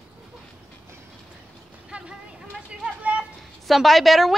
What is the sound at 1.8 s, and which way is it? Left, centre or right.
Vehicle, centre.